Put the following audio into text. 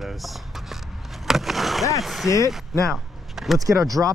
That's it. Now, let's get our drop.